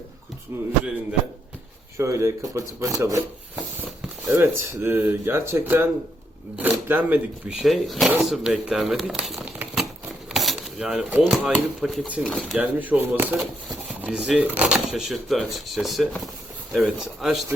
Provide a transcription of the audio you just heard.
Kutunun üzerinden şöyle kapatıp açalım. Evet, gerçekten beklenmedik bir şey. Nasıl beklenmedik? Yani 10 ayrı paketin gelmiş olması bizi şaşırttı açıkçası. Evet, açtık.